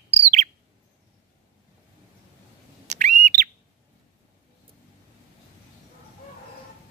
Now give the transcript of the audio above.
(no speech)